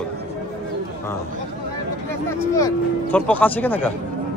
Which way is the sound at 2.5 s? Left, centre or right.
Centre.